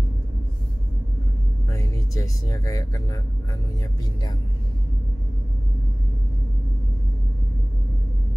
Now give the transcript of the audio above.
Nah, ini jazznya kayak kena anunya pindang.